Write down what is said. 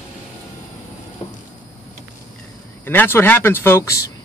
And that's what happens, folks.